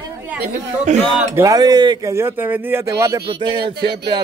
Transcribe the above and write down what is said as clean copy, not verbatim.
Gladys, que Dios te bendiga, te guarde, protege siempre.